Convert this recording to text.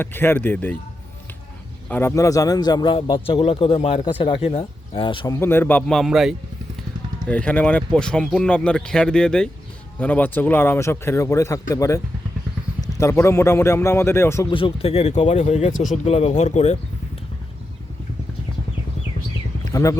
খ্যার দিয়ে দেই। আর আপনারা জানেন যে আমরা বাচ্চাগুলোকে ওদের মায়ের কাছে রাখি না, সম্পূর্ণ এর বাপ মা আমরাই এখানে মানে সম্পূর্ণ আপনার খ্যার দিয়ে দেই, যেন বাচ্চাগুলো আরামে সব খ্যারের ওপরে থাকতে পারে। তারপরে মোটামুটি আমরা আমাদের এই অসুখ বিসুখ থেকে রিকভারি হয়ে গেছে ওষুধগুলো ব্যবহার করে। আমি।